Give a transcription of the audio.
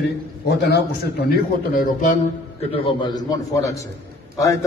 Όταν άκουσε τον ήχο των αεροπλάνων και των βομβαρδισμών, φώναξε: «Άι.